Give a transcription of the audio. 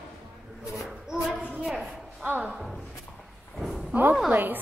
Ooh, what's here? Oh. More place.